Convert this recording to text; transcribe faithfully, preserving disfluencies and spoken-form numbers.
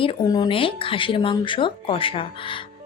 উনুনে খাসির মাংস কষা।